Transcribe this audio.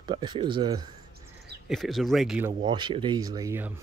But if it was a regular wash, it would easily